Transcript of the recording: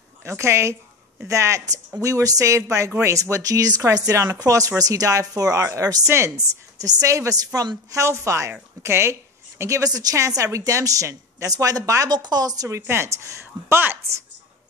Okay, that we were saved by grace. What Jesus Christ did on the cross for us, he died for our sins to save us from hellfire, okay, and give us a chance at redemption. That's why the Bible calls to repent. But